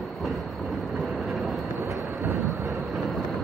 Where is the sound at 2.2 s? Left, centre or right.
Right.